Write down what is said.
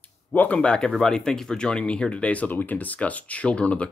Welcome back, everybody. Thank you for joining me here today so that we can discuss Children of the